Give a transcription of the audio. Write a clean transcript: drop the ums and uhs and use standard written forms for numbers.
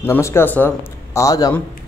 नमस्कार सर, आज हम।